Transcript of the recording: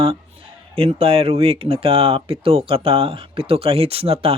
Entire week naka pito ka hits na ta.